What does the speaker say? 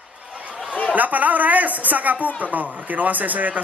La palabra es sacapunto. No, aquí no va a ser ese.